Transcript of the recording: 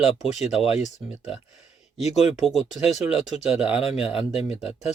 봇이 나와 있습니다. 이걸 보고 테슬라 투자를 안 하면 안 됩니다.